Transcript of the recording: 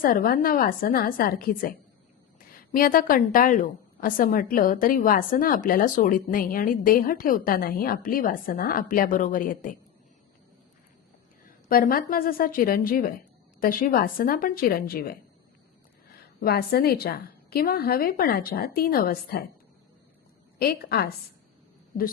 सर्वांना वासना सारखीच आहे. मी आता कंटाळलो असं म्हटलं तरी वासना आपल्याला सोडित नाही आणि देह ठेवतानाही आपली वासना आपल्याबरोबर येते. परमात्मा जसा चिरंजीव आहे तशी वासना पण चिरंजीव आहे. वासनेच्या किंवा हवेपणाच्या तीन अवस्था आहेत. एक आस.